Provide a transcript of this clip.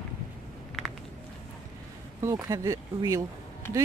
Look at the wheel. Do